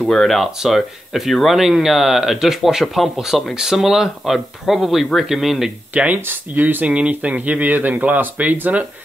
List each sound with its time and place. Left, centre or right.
0.1 s speech: centre
0.4 s speech: centre
6.2 s speech: right